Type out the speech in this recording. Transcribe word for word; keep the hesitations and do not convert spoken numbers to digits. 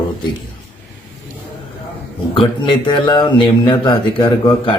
होतील. गटनेत्याला नेमण्याचा अधिकार किंवा.